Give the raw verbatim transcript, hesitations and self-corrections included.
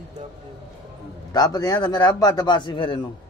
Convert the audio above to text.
دبدے آ تاں میرا ابا دباسی فیر ایہنوں۔